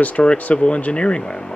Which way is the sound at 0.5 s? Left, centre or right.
Left.